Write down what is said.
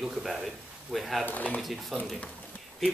Look about it, we have limited funding.